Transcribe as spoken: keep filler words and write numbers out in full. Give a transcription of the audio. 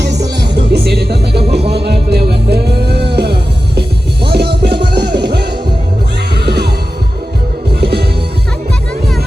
พิเศษเดี๋ยวตั้งแต่กับพ่อของกันแล้วกันเด้อ พอเราเปรี้ยวมาเลยเฮ้ย